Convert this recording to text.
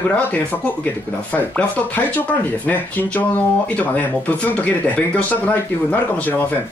ぐらいは添削を受けてください。ラスト、体調管理ですね。緊張の糸がね、もうプツンと切れて勉強したくないっていう風になるかもしれません。